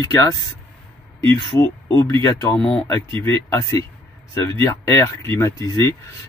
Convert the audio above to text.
Efficace, il faut obligatoirement activer AC. Ça veut dire air climatisé.